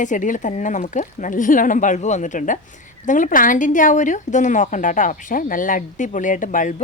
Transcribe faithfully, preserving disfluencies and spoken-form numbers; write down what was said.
ചെടിയിൽ തന്നെ നമുക്ക് നല്ലോണം ബൾബ് വന്നിട്ടുണ്ട്. നിങ്ങൾ പ്ലാന്റിന്റെ ആ ഒരു ഇതൊന്നും നോക്കണ്ട കേട്ടോ. പക്ഷേ നല്ല അടിപൊളിയായിട്ട് ബൾബ്.